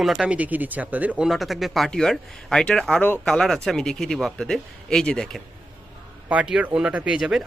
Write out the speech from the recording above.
ওড়নাটা আমি দেখিয়ে দিচ্ছি আপনাদের। ওড়নাটা থাকবে পার্টিওয়ার, আর এটার আরও কালার আছে, আমি দেখিয়ে দিব আপনাদের। এই যে দেখেন পার্টিওয়ার ওড়নাটা পেয়ে যাবেন।